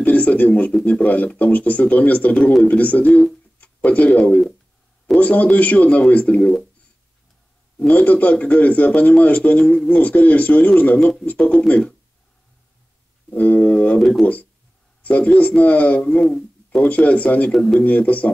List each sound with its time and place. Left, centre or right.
0.0 s speech: left
3.5 s a sound: left
5.2 s speech: left
7.8 s speech: left
13.4 s speech: left
13.9 s speech: centre
14.2 s speech: left
16.0 s speech: centre
16.3 s a sound: centre
16.8 s speech: left
17.5 s speech: centre
17.7 s speech: left